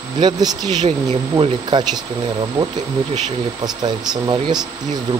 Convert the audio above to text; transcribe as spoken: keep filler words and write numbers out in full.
Для достижения более качественной работы мы решили поставить саморез из другого.